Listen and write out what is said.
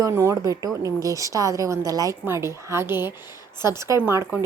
ನೋಡಿಬಿಟ್ಟು ನಿಮಗೆ ಇಷ್ಟ ಆದರೆ ಒಂದು ಲೈಕ್ ಮಾಡಿ, ಹಾಗೆ ಸಬ್ಸ್ಕ್ರೈಬ್ ಮಾಡ್ಕೊಂಡು.